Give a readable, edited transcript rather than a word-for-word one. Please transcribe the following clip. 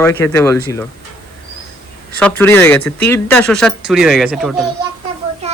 সবাই খেতে বলছিল, সব চুরি হয়ে গেছে, তিনটা শসা চুরি হয়ে গেছে টোটাল।